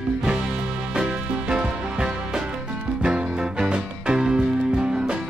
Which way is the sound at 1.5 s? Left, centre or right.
Right.